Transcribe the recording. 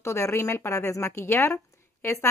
De rímel para desmaquillar. Esta